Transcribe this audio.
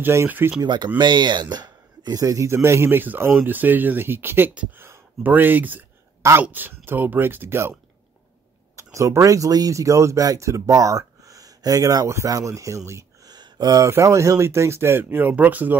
James treats me like a man. He says he's a man. He makes his own decisions, and he kicked Briggs out, told Briggs to go. So Briggs leaves. He goes back to the bar, hanging out with Fallon Henley. Fallon Henley thinks that, you know, Brooks is going